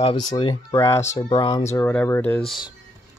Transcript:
Obviously, brass or bronze or whatever it is.